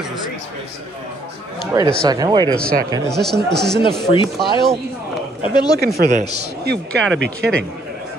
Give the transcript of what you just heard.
Wait a second, wait a second. Is this in the free pile? I've been looking for this. You've got to be kidding.